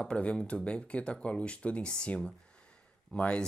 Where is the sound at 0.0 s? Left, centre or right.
Centre.